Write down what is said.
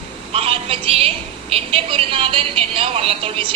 മഹാത്മജിയെ എന്റെ ഗുരുനാഥൻ എന്ന് വള്ളത്തോൾ.